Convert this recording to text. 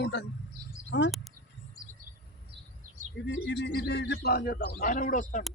ఉంటుంది. ఇది ఇది ఇది ఇది ప్లాన్ చేద్దాం. ఆయన కూడా వస్తాడు.